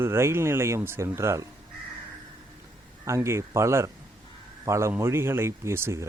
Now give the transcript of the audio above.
ரயில் நிலையம் சென்றால் அங்கே பலர் பல மொழிகளை பேசுகிறார்.